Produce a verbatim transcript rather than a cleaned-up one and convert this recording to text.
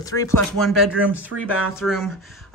Three plus one bedroom, three bathroom.